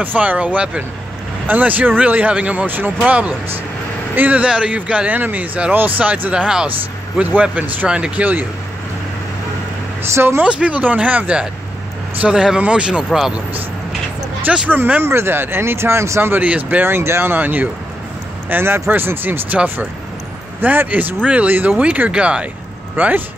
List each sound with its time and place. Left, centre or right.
0.0 s a man's voice: right
10.1 s speech: right
10.4 s a man's voice: centre
14.7 s speech: right